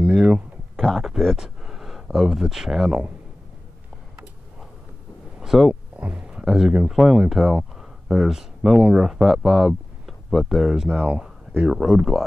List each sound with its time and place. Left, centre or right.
0.0 s a sound: centre
0.7 s speech: centre
1.3 s speech: centre
5.4 s speech: centre
5.9 s a sound: right
6.4 s speech: centre